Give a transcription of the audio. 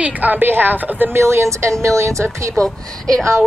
On behalf of the millions and millions of people in our